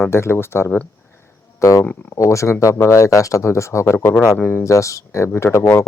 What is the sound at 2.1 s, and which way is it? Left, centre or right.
Speech, left.